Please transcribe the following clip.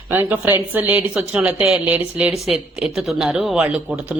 ఇంకా friends ladies వచ్చిన వాళ్ళైతే లేడీస్ లేడీస్ ఎత్తుతున్నారు, వాళ్ళు కొడుతున్నారు.